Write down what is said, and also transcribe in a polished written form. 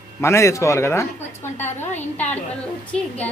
మనమే తెచ్చుకోవాలి కదా. కొనుక్కొచ్చుకుంటారు. ఇంటి ఆడపిల్లలు వచ్చి.